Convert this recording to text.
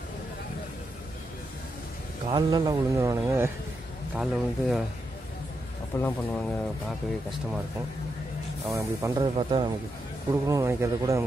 கால்லெல்லாம் விழுந்துருவானுங்க. காலில் விழுந்து அப்போல்லாம் பண்ணுவாங்க. பார்க்கவே கஷ்டமாக இருக்கும். அவன் அப்படி பண்ணுறத பார்த்தா நமக்கு கொடுக்கணும்னு நினைக்கிறது கூட.